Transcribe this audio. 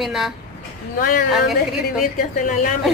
No hay nada donde escribir que hasta en la lámina.